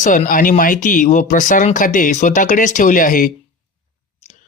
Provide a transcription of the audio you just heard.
आणि माहिती व प्रसारण खाते स्वतःकडेच ठेवले आहे.